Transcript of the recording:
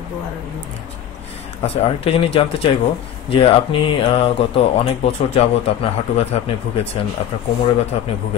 আচ্ছা, আরেকটা জিনিস জানতে চাইবো যে আপনি গত অনেক বছর যাবত আপনার হাঁটু ব্যথা আপনি ভুগেছেন, আপনার কোমরের ব্যথা আপনি ভুগেছেন।